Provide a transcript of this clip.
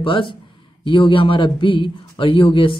पास ये हो गया हमारा B और ये हो गया।